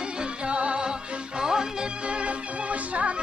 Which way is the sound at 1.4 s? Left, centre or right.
Right.